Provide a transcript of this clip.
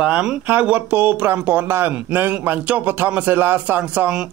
រាមហៅវត្តពោ5000ដើម និងបញ្ចុះបឋមសិលាសាងសង់។